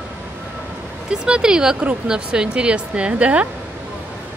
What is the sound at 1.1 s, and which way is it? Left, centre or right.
Speech, centre.